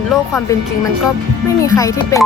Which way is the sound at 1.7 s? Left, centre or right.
Centre.